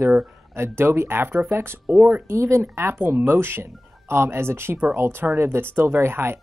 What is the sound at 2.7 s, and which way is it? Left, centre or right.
Speech, right.